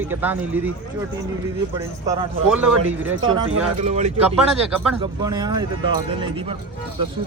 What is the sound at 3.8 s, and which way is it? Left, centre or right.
Speech, right.